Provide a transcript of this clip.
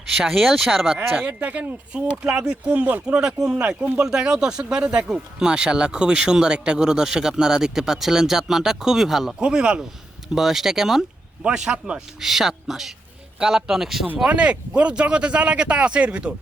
শাহিওয়াল ষাঁড় বাচ্চা। হ্যাঁ, এর দেখেন চুট লাভি কম্বল কোনোটা কম নাই, কম্বল দেখাও দর্শক ভাইরা দেখুক। মাশাআল্লাহ, খুবই সুন্দর একটা গরু দর্শক আপনারা দেখতে পাচ্ছিলেন, জাতমানটা খুবই ভালো। খুবই ভালো। বয়সটা কেমন? বয়স 7 মাস। 7 মাস। কালারটা অনেক সুন্দর। অনেক গরুর জগতে যা লাগে তা আছে এর ভিতর।